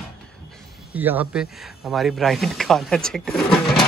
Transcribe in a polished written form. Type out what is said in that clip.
यहाँ पे हमारी ब्राइड खाना चेक कर रही है।